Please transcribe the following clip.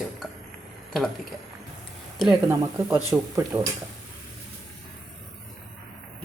വെക്കാം, തിളപ്പിക്കാം. ഇതിലേക്ക് നമുക്ക് കുറച്ച് ഉപ്പിട്ട് കൊടുക്കാം.